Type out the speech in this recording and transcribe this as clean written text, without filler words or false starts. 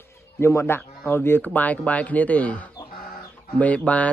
ខ្ញុំមកដាក់ឲ្យវាក្បែរក្បែរគ្នាទេមេបា។